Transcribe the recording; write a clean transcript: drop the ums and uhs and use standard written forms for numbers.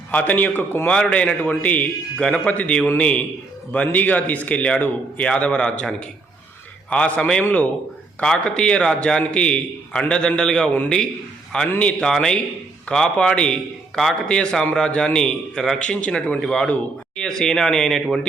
అతని యొక్క కుమారుడైనటువంటి గణపతి దేవుణ్ణి బందీగా తీసుకెళ్ళాడు యాదవ రాజ్యానికి. ఆ సమయంలో కాకతీయ రాజ్యానికి అండదండలుగా ఉండి అన్ని తానై కాపాడి కాకతీయ సామ్రాజ్యాన్ని రక్షించినటువంటి వాడు సేనాని అయినటువంటి.